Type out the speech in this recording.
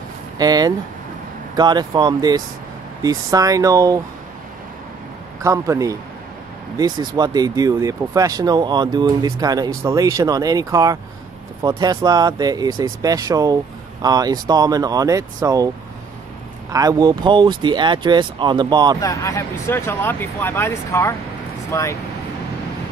And got it from this Designo company. This is what they do. They're professional on doing this kind of installation on any car. For Tesla, there is a special installment on it. So I will post the address on the bottom. I have researched a lot before I buy this car. It's my